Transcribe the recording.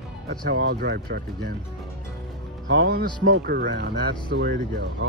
That's how I'll drive truck again. Hauling the smoker around, that's the way to go.